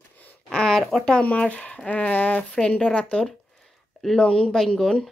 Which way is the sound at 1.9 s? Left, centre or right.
Left.